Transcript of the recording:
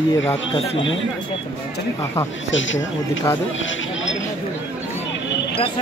ये रात का सीन है। हाँ हाँ चलते हैं, वो दिखा दे।